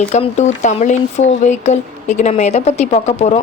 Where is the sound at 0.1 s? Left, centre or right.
Left.